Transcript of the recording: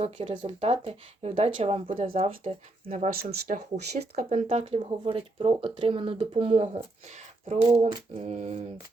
Результати, і вдача вам буде завжди на вашому шляху. Шістка пентаклів говорить про отриману допомогу, про